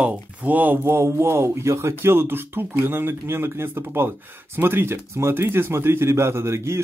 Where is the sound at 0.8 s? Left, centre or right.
Right.